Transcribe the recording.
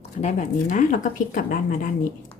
ได้แบบนี้นะ แล้วก็พลิกกลับด้านมาด้านนี้